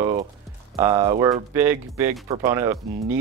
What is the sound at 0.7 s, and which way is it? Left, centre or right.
Speech, centre.